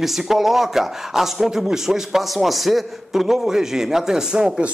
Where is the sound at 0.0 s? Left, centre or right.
Centre.